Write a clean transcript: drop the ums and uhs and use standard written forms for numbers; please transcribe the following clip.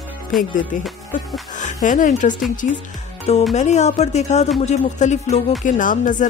फेंक देते हैं। है ना इंटरेस्टिंग चीज़। तो मैंने यहाँ पर देखा तो मुझे मुख्तलिफ़ लोगों के नाम नज़र।